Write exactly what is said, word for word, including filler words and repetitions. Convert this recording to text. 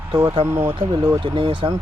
โทธัมโมทวิโลจเนสัง